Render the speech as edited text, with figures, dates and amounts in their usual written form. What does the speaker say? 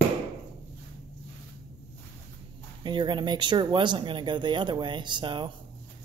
And you're going to make sure it wasn't going to go the other way, so.